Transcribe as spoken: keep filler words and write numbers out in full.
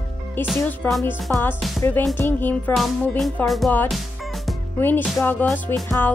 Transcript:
Issues from his past preventing him from moving forward. Win struggles with how.